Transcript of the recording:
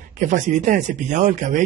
que facilitan el cepillado del cabello.